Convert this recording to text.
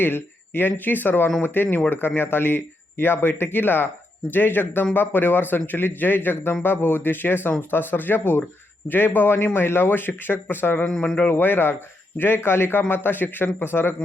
यांची सर्वानुमते निवड करण्यात आली. या बैठकीला जय जगदंबा परिवार संचलित जय जगदंबा बहुउद्देशीय संस्था सर्जापूर, जय भवानी महिला व शिक्षक प्रसारण मंडळ वैराग, जय कालिका माता शिक्षण प्रसारक.